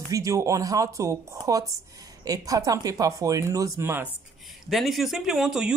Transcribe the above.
Video on how to cut a pattern paper for a nose mask. Then if you simply want to use